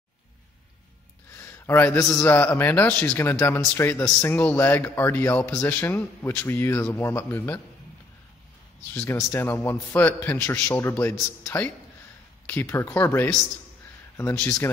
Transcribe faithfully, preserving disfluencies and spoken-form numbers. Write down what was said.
All right, this is uh, Amanda. She's gonna demonstrate the single leg R D L position, which we use as a warm-up movement. So she's gonna stand on one foot, pinch her shoulder blades tight, keep her core braced, and then she's gonna